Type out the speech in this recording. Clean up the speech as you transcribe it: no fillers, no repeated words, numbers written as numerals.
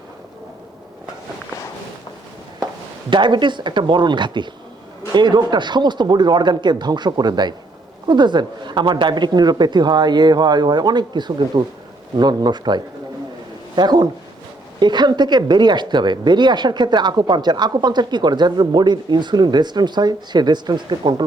Diabetes একটা মরণঘাতী, এই রোগটা সমস্ত বডির অর্গানকে ধ্বংস করে দেয়, বুঝতেছেন? আমার ডায়াবেটিক নিউরোপ্যাথি হয়, এ হয়, ও হয়, অনেক কিছু কিন্তু নষ্ট হয়। এখন এখান থেকে বেরিয়ে আসতে হবে। বেরিয়ে আসার ক্ষেত্রে আকুপাঞ্চার কি করে? যাদের বডির ইনসুলিন রেজিস্ট্যান্স হয়, সেই রেজিস্ট্যান্সকে কন্ট্রোল।